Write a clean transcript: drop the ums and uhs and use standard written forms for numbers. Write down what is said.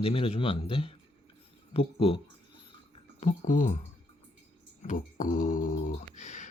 내밀어주면 안 돼? 복구, 복구, 복구.